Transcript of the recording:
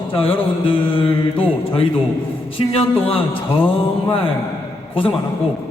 자, 여러분들도 저희도 10년 동안 정말 고생 많았고.